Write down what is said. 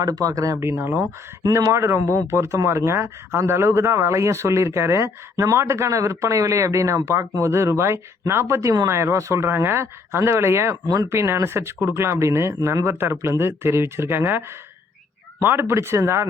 மாடு பார்க்குறேன் அப்படின்னாலும் இந்த மாடு ரொம்பவும் பொருத்தமாக இருங்க. அந்த அளவுக்கு தான் விலையும் சொல்லியிருக்காரு. இந்த மாட்டுக்கான விற்பனை விலை அப்படின்னு நம்ம பார்க்கும்போது ரூபாய் 43,000 ரூபா சொல்கிறாங்க. அந்த விலையை முன்பின் அனுசரித்து கொடுக்கலாம் அப்படின்னு நண்பர் தரப்புலேருந்து தெரிவிச்சிருக்காங்க. மாடு பிடிச்சிருந்தா.